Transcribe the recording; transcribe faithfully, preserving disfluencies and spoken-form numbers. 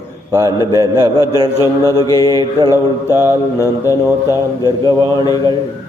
പല ബലഭദ്രർ ചൊന്നതു കേട്ടളവുൾത്താൽ നന്ദനോത്താൻ ഗർഗവാണികൾ.